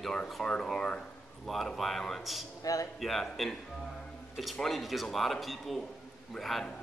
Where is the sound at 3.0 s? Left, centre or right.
Centre.